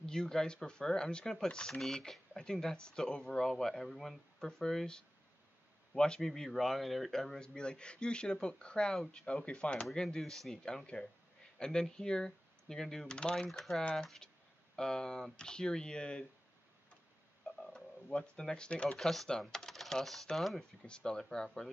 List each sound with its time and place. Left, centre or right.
0.0 s speech: centre
9.3 s speech: left
10.0 s speech: centre
13.5 s speech: centre
17.6 s a sound: centre
18.9 s speech: centre
20.8 s speech: centre